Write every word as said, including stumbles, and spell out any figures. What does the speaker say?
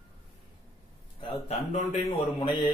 அதாவது தண்டொன்றின் ஒரு முனையை.